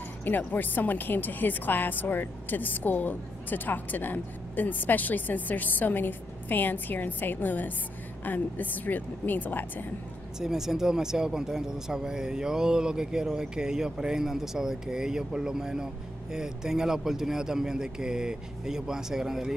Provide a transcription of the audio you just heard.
Where someone came to his class or to the school to talk to them, and especially since there's so many fans here in St. Louis, this means a lot to him. Sí, me siento demasiado contento, tú sabes. Yo lo que quiero es que ellos aprendan, tú sabes, que ellos por lo menos tengan la oportunidad también de que ellos puedan ser grandes ligas.